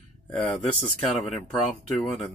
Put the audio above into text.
This is kind of an impromptu one, and